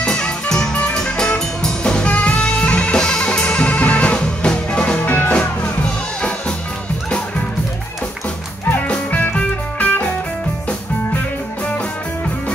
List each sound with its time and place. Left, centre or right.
0.0 s music: centre
5.0 s music: left
9.3 s music: left